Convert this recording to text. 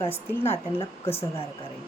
असतील ना त्यांना कसं गार करायचं.